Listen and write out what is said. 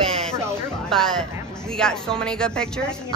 But we got so many good pictures.